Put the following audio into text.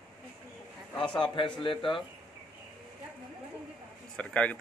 आशा facilitator. सरकार के।